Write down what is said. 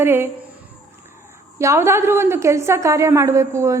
ಯಾವುದಾದ್ರೂ ಒಂದು ಕೆಲಸ ಕಾರ್ಯ ಮಾಡಬೇಕು.